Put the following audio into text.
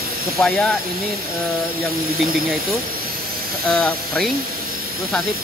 Supaya ini yang di dindingnya itu kering, terus nanti.